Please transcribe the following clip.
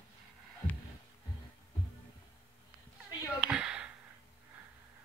For you, Obi.